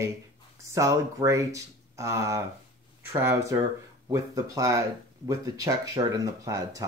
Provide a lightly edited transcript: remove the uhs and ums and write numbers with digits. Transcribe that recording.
A solid gray trouser with the plaid, with the check shirt and the plaid top.